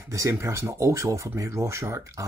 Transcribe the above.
The same person that also offered me Rawshark